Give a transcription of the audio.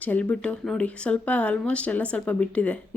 ಚೆಲ್ಬಿಟ್ಟು ನೋಡಿ, ಸ್ವಲ್ಪ ಆಲ್ಮೋಸ್ಟ್ ಎಲ್ಲ ಸ್ವಲ್ಪ ಬಿಟ್ಟಿದೆ.